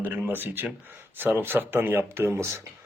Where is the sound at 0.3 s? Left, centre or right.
Right.